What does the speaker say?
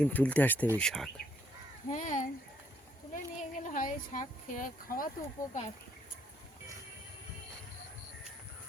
তুলতে আসতে হবে এই শাক। হ্যাঁ, তুলে নিয়ে গেলে হয়, শাক খাওয়া তো উপকার।